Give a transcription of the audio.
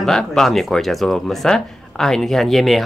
Bamya koyacağız dolabımıza. Aynı yani yemeğe.